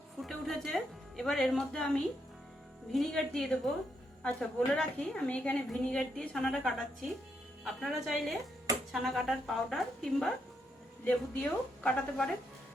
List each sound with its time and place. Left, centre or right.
0.2 s a woman's voice: centre
7.6 s a woman's voice: centre
11.0 s a woman's voice: left